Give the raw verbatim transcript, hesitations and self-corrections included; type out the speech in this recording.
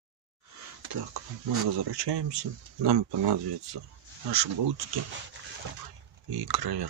Так, мы возвращаемся. Нам понадобятся наши болтики и гровер.